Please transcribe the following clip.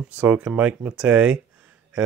So can Mike Matei.